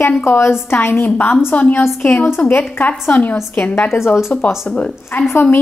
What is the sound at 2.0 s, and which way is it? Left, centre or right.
Speech, left.